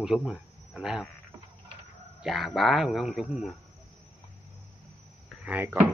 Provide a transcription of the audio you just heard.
Súng nè, anh thấy không? Chà bá con súng mà. Hai con.